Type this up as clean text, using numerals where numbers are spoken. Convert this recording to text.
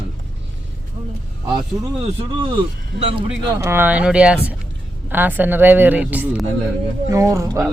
சுடு சுடு, இந்தாங்க பிடிக்கும். என்னுடைய ஆசை ஆசை நிறைவேறிட்டு. சுடு நல்லா இருக்கு. 100 ரூபா.